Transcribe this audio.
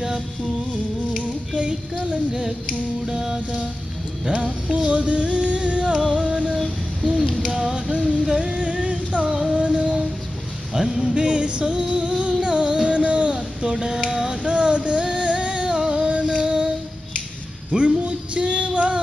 பூ கை கலங்க கூடாதா? ராப்போது ஆனா உன் ராகங்கள் தானா? அன்பே சொல் நானா தொடாகாத ஆனா உள்மூச்சு.